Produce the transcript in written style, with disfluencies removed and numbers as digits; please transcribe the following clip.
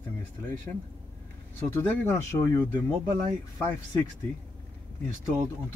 Installation. So today we're going to show you the Mobileye 560 installed on